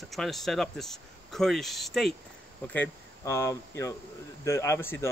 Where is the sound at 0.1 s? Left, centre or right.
Centre.